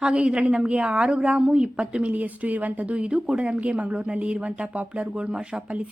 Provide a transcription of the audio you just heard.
ಹಾಗೆ ಇದರಲ್ಲಿ ನಮಗೆ 6 ಗ್ರಾಮು 20 ಮಿಲಿಯಷ್ಟು ಇರುವಂಥದ್ದು. ಇದು ಕೂಡ ನಮಗೆ ಮಂಗಳೂರಿನಲ್ಲಿ ಇರುವಂಥ popular gold mart ಶಾಪಲ್ಲಿ.